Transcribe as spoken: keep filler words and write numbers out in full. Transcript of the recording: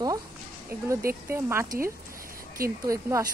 এগুলো দেখতে মাটির, কিন্তু এগুলো আসলে।